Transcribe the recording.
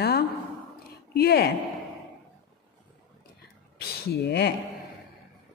月，撇。